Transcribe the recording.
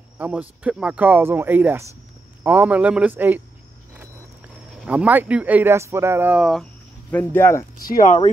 I'm gonna put my cars on 8S. Arrma Limitless 8. I might do 8S for that Vendetta. She already